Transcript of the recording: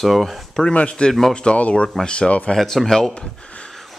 So pretty much did most all the work myself. I had some help.